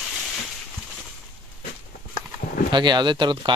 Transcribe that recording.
ಹಾಗೆ ಯಾವುದೇ ಥರದ.